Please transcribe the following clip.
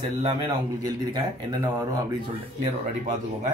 எல்லாமே நான் உங்களுக்கு எழுதியிருக்கேன், என்னென்ன வரும் அப்படின்னு சொல்லிட்டு. கிளியர் ஒரு வாட்டி பார்த்துக்கோங்க.